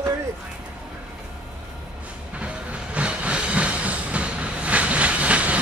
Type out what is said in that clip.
There it is.